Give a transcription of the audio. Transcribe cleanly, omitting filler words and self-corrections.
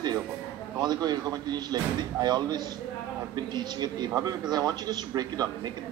এরকম তোমাদেরকেও এরকম একটা জিনিস লিখে দিই। I always have been teaching it এইভাবে because I want you to break it down, make it.